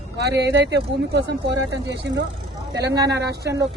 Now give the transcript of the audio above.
వారు ఏదైతే భూమి కోసం పోరాటం చేసిందో తెలంగాణ రాష్ట్రంలో.